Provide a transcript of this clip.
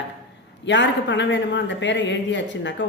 யாருக்கு பணம் வேணுமோ அந்த பேரை எழுதியாச்சுன்னாக்கா.